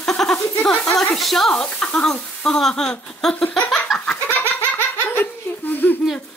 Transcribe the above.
I'm like a shark.